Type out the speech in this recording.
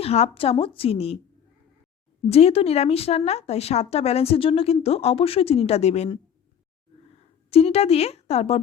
Half চামচ চিনি। যেহেতু নিরামিষ রান্না, তাই স্বাদটা ব্যালেন্সের জন্য কিন্তু অবশ্যই চিনিটা দেবেন। চিনিটা দিয়ে তারপর।